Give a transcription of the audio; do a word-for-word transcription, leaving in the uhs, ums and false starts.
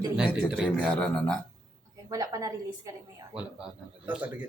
ninety-three may ara na na. Okay, wala pa na-release galing, Mayor. Wala pa na. Tatag.